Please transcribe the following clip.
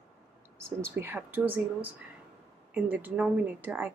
Since we have two zeros in the denominator, I